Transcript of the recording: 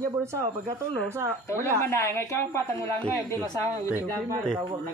Sa pagkatulo sa Tulo man na, nga ikaw pa tangulang mo, di masawa, hindi dapat.